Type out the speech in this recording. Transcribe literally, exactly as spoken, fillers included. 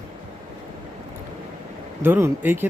ধরুন এই ক্ষেত্রে।